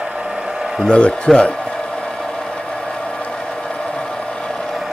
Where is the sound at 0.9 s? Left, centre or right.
Left.